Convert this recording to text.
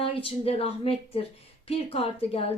içinde rahmettir. Pir kartı geldi.